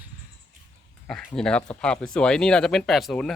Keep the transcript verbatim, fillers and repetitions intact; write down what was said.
อ่ะนี่นะครับสภาพสวยๆนี่น่าจะเป็น แปดสิบ นะ